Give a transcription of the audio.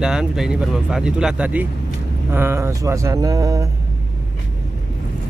Dan video ini bermanfaat. Itulah tadi suasana.